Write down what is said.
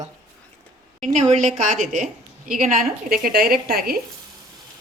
ಎಣ್ಣೆ ಒಳ್ಳೆ ಕಾದಿದೆ. ಈಗ ನಾನು ಇದಕ್ಕೆ ಡೈರೆಕ್ಟಾಗಿ.